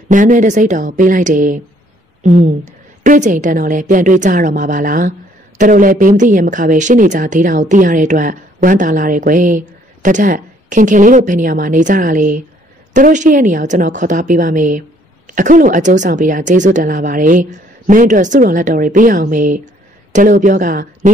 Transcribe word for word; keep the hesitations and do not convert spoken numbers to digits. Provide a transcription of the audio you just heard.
နန်းနွယ်တစိတ်တော်ပေးလိုက်တယ်။อืมတွေ့ချိန်တန်တော့လဲပြန်တွေ့ကြရတော့မှာပါလား။သူတို့လည်းဘေးမသိရမခါပဲရှင်းနေကြသေးတာကိုသိရတဲ့အတွက်ဝမ်းသာလာတယ်ကွယ်။တထက်ခင်ခင်လေးတို့ဘယ်နေရာမှာနေကြတာလဲ။သူတို့ရှိတဲ့နေရာကိုကျွန်တော်ခေါ်သွားပေးပါမယ်။အခုလိုအကျိုးဆောင်ပေးတာကျေးဇူးတင်လာပါတယ်။မင်းအတွက်ဆုတော်လက်တော်တွေပေးအောင်မေ။ဒီလိုပြောက